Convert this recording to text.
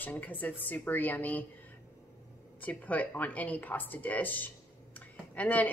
Because it's super yummy to put on any pasta dish. And then